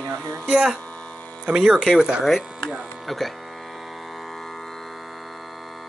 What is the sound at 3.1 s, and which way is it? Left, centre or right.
Speech, centre.